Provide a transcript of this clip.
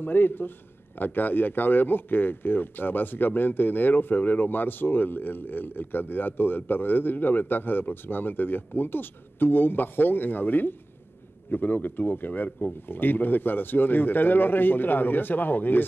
Numeritos. Acá vemos que básicamente enero, febrero, marzo, el candidato del PRD tenía una ventaja de aproximadamente 10 puntos. Tuvo un bajón en abril. Yo creo que tuvo que ver con algunas declaraciones. ¿Y ustedes lo registraron, ese bajón?